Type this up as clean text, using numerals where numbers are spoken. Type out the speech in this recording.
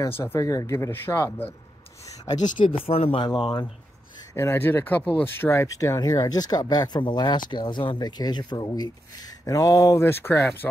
So I figured I'd give it a shot, but I just did the front of my lawn and I did a couple of stripes down here. I just got back from Alaska. I was on vacation for a week, and all this crap's